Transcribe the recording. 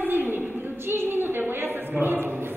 Zilnic, 5 minute, voia să scrieți.